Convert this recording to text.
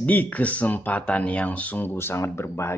Di kesempatan yang sungguh sangat berbahagia.